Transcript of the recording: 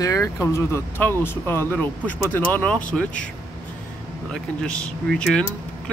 There comes with a toggle, little push button on and off switch that I can just reach in,